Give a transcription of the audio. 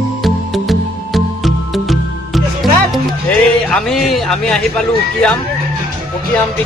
এই আমি আহি পালো উকিয়াম। উকিয়াম।